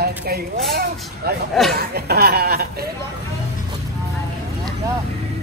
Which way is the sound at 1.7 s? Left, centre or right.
Right.